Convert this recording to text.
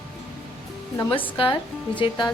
नमस्कार, विजेता.